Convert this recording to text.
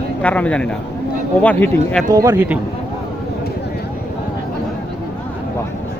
কারণ আমি জানি না। ওভার হিটিং, এত ওভার হিটিং। বাহ।